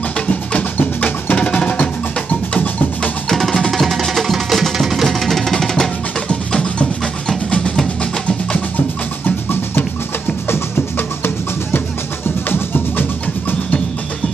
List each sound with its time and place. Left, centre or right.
0.7 s music: left
1.3 s music: left
3.3 s music: centre
7.2 s music: centre
9.2 s music: left